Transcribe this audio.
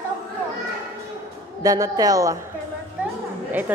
Донателло. Это.